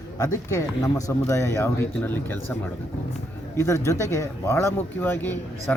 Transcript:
ಅದಕ್ಕೆ ನಮ್ಮ ಸಮುದಾಯ ಯಾವ ರೀತಿಯಲ್ಲಿ ಕೆಲಸ ಮಾಡಬೇಕು, ಇದರ ಜೊತೆಗೆ ಭಾಳ ಮುಖ್ಯವಾಗಿ.